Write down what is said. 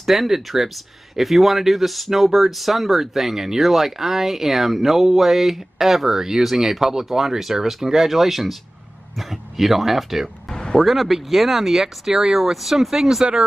Extended trips, if you want to do the snowbird sunbird thing and you're like, I am no way ever using a public laundry service, congratulations. You don't have to. We're going to begin on the exterior with some things that are